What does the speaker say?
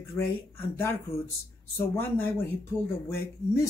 Gray and Darkroots. So one night when he pulled the wig, Mr.